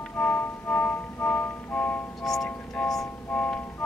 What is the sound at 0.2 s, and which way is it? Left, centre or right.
Music, left.